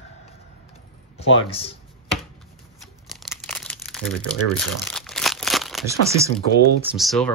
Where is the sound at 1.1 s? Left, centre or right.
Centre.